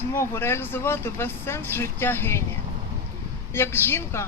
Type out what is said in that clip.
Змогу реалізувати весь сенс життя генія. Як жінка.